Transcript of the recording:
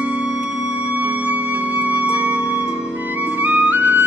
(no speech)